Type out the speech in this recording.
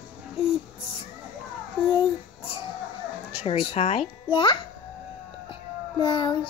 Eat. Cherry pie? Yeah. Now.